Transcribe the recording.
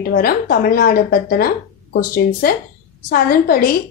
வரோம் தமிழ்நாடு பற்றின questions. So அதன்படி